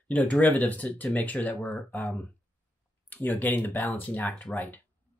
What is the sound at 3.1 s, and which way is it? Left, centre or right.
Speech, left.